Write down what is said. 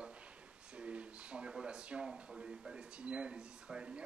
Ce sont les relations entre les Palestiniens et les Israéliens.